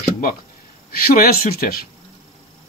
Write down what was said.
Bak şuraya sürter.